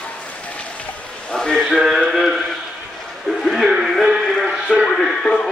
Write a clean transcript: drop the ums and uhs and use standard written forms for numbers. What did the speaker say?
Dat is dus 4,79 ton.